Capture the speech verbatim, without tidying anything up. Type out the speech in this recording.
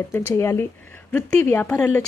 ప్రయత్నం చేయాలి. వృత్తి వ్యాపారాల్లో.